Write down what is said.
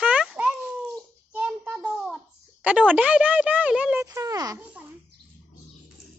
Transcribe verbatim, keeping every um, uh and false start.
เล่นเกมกระโดด กระโดดได้ได้ได้เล่นเลยค่ะ นี่ก่อนนะ